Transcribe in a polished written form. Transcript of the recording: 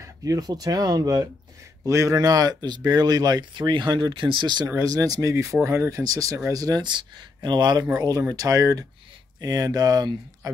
Beautiful town, but believe it or not, there's barely like 300 consistent residents, maybe 400 consistent residents, and a lot of them are old and retired. And I've